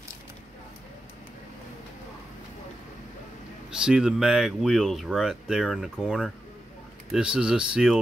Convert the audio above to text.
See the mag wheels right there in the corner? This is a sealed